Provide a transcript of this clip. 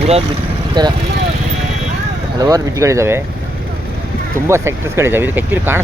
ನೂರಾರು ಈ ಥರ ಹಲವಾರು ಬ್ರಿಡ್ಜ್ಗಳಿದ್ದಾವೆ, ತುಂಬ ಸೆಕ್ಟರ್ಸ್ಗಳಿದ್ದಾವೆ. ಇದಕ್ಕೆ ಆ್ಯಕ್ಚುಲಿ ಕಾಣಿಸ್ತಾ.